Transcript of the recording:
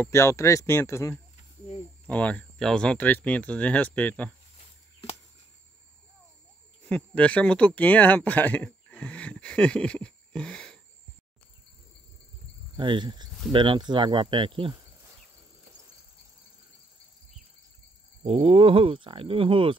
O piau três pintas, né? É. Olha lá, piauzão três pintas de respeito, ó. Deixa a mutuquinha, rapaz. Aí, gente, beirando os aguapé aqui, ó. Sai do enrosco.